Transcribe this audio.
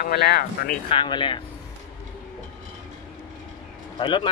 างไว้แล้ว ตอนนี้ค้างไว้แล้ว ถอยรถมา